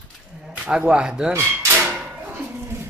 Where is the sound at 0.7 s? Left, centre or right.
Centre.